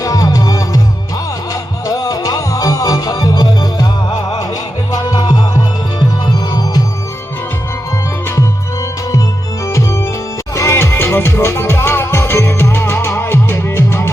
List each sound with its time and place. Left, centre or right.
0.0 s music: left
1.9 s music: left
4.9 s music: left
9.6 s music: left